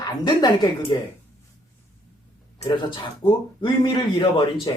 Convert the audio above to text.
안 된다니까 그게. 그래서 자꾸 의미를 잃어버린 채.